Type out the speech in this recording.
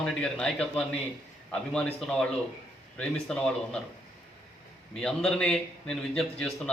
రెడ్డి గారి నాయకత్వాన్ని అభిమానిస్తున్న వాళ్ళు, ప్రేమిస్తున్న వాళ్ళు ఉన్నారు. మీ అందరినీ నేను విజ్ఞప్తి చేస్తున్నా.